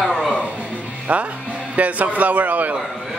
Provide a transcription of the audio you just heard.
Huh? Yeah, sunflower oil.